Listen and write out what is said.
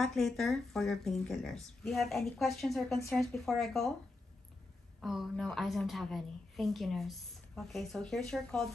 Back later for your painkillers. Do you have any questions or concerns before I go? Oh, no, I don't have any. Thank you, nurse. Okay, so here's your call.